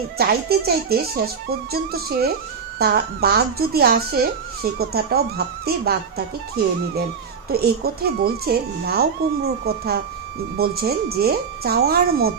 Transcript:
চাইতে চাইতে শেষ পর্যন্ত সে তা বাঘ যদি আসে সেই কথাটাও ভাবতেই বাঘ তাকে খেয়ে নিলেন। তো এই কথাই বলছে লাউ কুমড়োর কথা বলছেন যে চাওয়ার মতো।